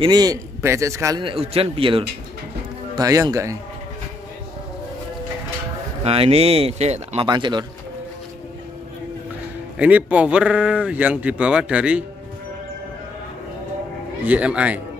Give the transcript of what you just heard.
Ini becek sekali nek hujan piye, Lur? Bayang nggak ini? Nah, ini saya tak mapan sik, Lur. Ini power yang dibawa dari YMI.